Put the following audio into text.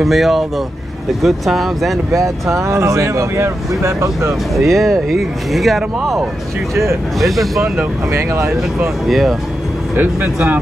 Me all the good times and the bad times. Oh yeah, man, we've had both of them. Yeah, he got them all. Shoot, yeah. It's been fun though. I mean, I ain't gonna lie, it's been fun. Yeah. There's been times.